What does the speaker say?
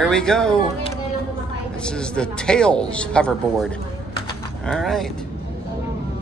Here we go. This is the Tailz hoverboard. All right.